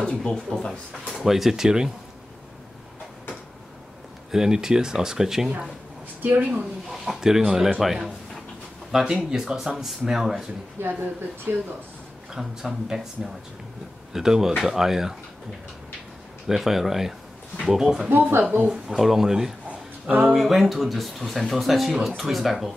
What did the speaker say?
I think both eyes. Why is it tearing? Is there any tears or scratching? Yeah. Tearing only. Tearing on the left eye. Yeah. But I think it's got some smell actually. Yeah, the tear got some bad smell actually. The term about the eye. Yeah. Left eye or right eye? Both. Both. Both. How long already? We went to Sentosa, actually it was 2 weeks back ago.